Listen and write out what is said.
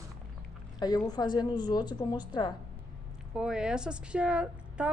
Aí eu vou fazer nos outros e vou mostrar. Ó, essas que já tá.